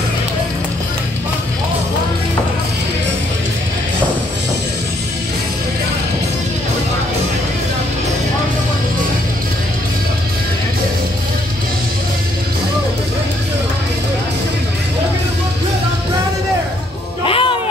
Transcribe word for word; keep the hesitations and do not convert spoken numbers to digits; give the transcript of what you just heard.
Hell